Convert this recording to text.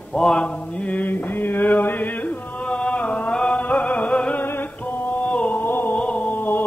Πανηγυριζέτω.